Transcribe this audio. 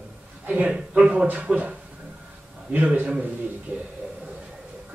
해결 돌파구를 찾고자 유럽의 젊은이들이 이렇게.